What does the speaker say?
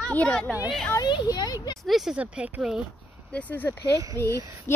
You don't know. Are you hearing this? This is a pick me. This is a pick me.